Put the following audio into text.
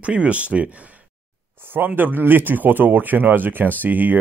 Previously. From the Little Hoto volcano, as you can see here,